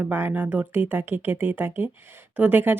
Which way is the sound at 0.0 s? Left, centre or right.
Right.